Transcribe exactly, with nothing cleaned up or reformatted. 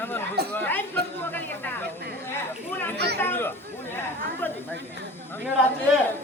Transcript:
Time சொல்லிட்டு உக்காந்துக்கிறேன்டா. மூணு ஐம்பத்தாறு. ஐம்பது. என்னடாச்சு?